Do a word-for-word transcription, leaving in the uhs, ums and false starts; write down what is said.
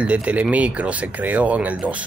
De Telemicro se creó en el dos.